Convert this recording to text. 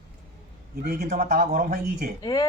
এদিকে কিন্তু আমার তাওয়া গরম হয়ে গিয়েছে।